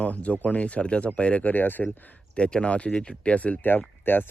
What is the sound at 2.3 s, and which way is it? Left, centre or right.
Speech, left.